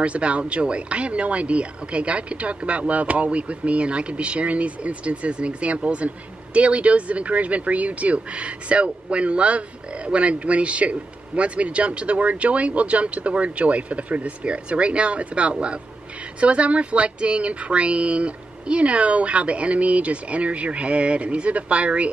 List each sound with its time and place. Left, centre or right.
0.0 s speech: right